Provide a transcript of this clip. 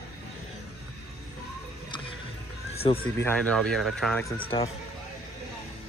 Still see behind there all the animatronics and stuff.